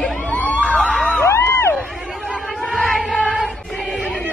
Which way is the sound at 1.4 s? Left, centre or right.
Left.